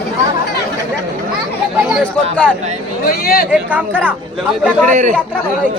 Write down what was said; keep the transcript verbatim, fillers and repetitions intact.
उमेश कोतकर, एक काम करा, आपल्या गावाची यात्रा भरवायची.